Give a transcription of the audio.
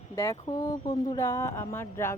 দেখো বন্ধুরা, আমার।